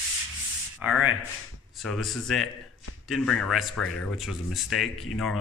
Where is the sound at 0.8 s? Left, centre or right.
Centre.